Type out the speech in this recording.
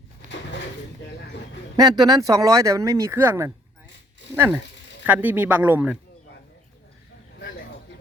เนี่ยตัวนั้น200แต่มันไม่มีเครื่องนั่น นั่นน่ะคันที่มีบังลมนั่น